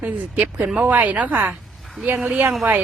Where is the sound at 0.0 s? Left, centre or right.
Right.